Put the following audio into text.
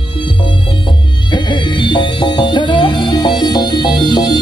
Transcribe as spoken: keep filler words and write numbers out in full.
Eh, eh. Dadah.